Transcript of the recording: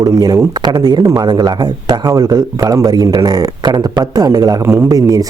எனவும் கடந்த 2 மாதங்களாக தகவல்கள் வலம் வருகின்றன. கடந்த 10 ஆண்டுகளாக மும்பை இந்தியன்ஸ்.